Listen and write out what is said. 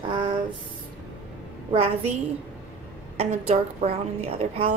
As Razzy and the dark brown in the other palette.